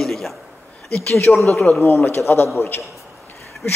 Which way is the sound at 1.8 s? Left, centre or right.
Left.